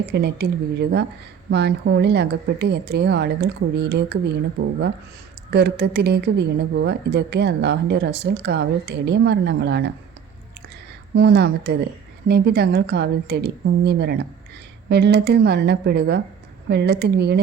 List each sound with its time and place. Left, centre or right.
0.1 s a woman's voice: right
5.5 s a woman's voice: right
11.1 s a woman's voice: right